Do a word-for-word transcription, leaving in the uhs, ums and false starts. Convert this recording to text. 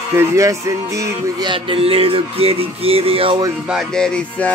'Cause yes, indeed, we got the little kitty kitty always by daddy's side.